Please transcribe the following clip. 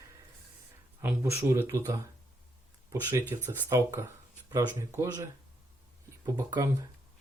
Амбушури тут пошиті, це вставка справжньої кожи. І по бокам.